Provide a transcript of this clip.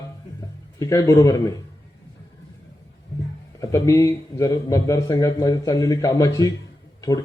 ही काय बरोबर नाही. आता मी जर मतदारसंघात माझ्या चाललेली कामाची थोडक्यात.